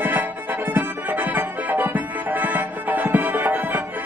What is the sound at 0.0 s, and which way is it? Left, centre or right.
Music, right.